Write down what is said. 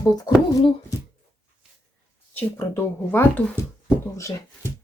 Або в круглу, чи продовгувату, то вже.